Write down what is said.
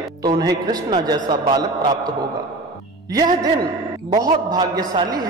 तो उन्हें कृष्णा जैसा बालक प्राप्त होगा। यह दिन बहुत भाग्यशाली।